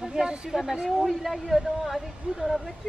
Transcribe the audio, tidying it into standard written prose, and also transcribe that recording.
Tu veux que Léo il aille avec vous dans la voiture?